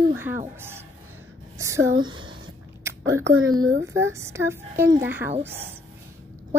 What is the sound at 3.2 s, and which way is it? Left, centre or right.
Speech, right.